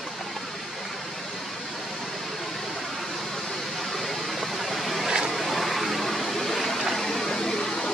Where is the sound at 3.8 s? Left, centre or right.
Centre.